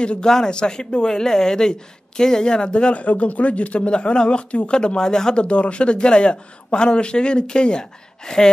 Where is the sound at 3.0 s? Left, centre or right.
Left; by 5.4 s centre.